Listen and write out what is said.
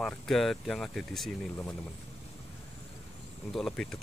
Warga yang ada di sini teman-teman. Untuk lebih